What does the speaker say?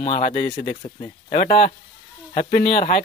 महाराजा जैसे देख सकते हैं। ए बेटा, happy new year, हाय।